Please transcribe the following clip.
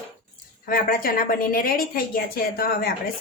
હવે આપણા ચના બનીને રેડી થઈ ગયા છે, તો હવે આપણે